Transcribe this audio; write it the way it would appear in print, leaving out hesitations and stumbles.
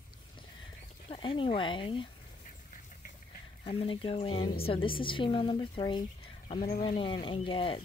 But anyway, I'm gonna go in. So this is female number 3. I'm gonna run in and get